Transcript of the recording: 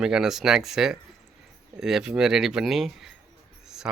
Snacks இது எப்பயுமே ready பண்ணி.